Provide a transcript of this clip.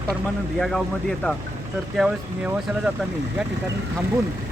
परमानंद या गावामध्ये येता तर त्यावेळेस नेवाशाला जाताना या ठिकाणी थांबून.